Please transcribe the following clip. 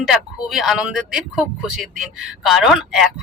খুবই আনন্দের দিন, খুব খুশির দিন, কারণ এখন।